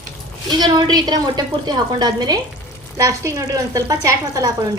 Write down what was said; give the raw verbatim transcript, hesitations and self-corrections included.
ಈಗ ನೋಡ್ರಿ, ಈ ಥರ ಮೊಟ್ಟೆ ಪೂರ್ತಿ ಹಾಕೊಂಡಾದ್ಮೇಲೆ ಲಾಸ್ಟಿಗೆ ನೋಡ್ರಿ, ಒಂದು ಸ್ವಲ್ಪ ಚಾಟ್ ಮಸಾಲ ಹಾಕೊಳ್ಳೋಣ.